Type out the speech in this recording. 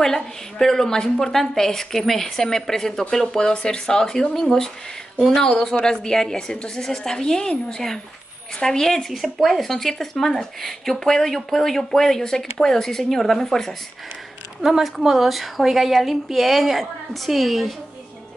Pero lo más importante es que se me presentó que lo puedo hacer sábados y domingos, 1 o 2 horas diarias. Entonces está bien, o sea, está bien, sí se puede, son 7 semanas. Yo puedo, yo puedo, yo puedo, yo sé que puedo, sí señor, dame fuerzas. No más como dos. Oiga, ya limpié, sí.